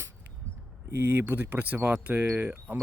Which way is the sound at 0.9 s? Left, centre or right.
Right.